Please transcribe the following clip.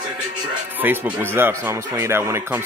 Facebook was up, so I'm explaining that when it comes